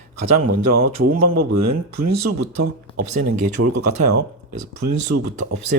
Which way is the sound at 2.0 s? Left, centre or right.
Right.